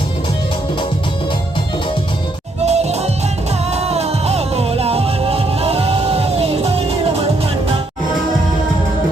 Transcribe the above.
Bola Mallanna, Srisaila Mallanna.